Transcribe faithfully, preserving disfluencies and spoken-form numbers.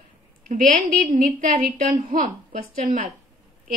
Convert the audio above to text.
When did Nita return home? Question mark.